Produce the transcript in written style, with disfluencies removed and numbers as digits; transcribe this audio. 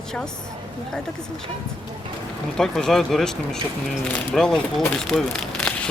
Час, нехай так і залишається. Ну так, вважаю доречним, щоб не брали алкоголь військові.